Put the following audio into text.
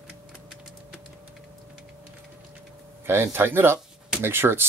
Okay, and tighten it up. Make sure it's